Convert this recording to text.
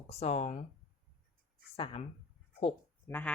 62 36 นะคะ